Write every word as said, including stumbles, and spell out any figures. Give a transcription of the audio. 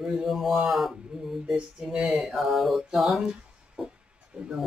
Plus ou moins destiné à l'automne.